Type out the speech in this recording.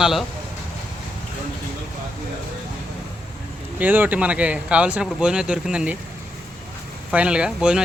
ఏదో ఒకటి మనకి కావాల్సినప్పుడు భోజనం అయితే దొరికిందండి. ఫైనల్గా భోజనం.